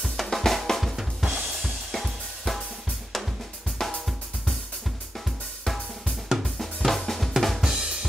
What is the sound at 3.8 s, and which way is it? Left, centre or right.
Drum, centre.